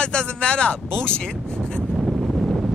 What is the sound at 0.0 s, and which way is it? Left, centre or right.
Speech, left.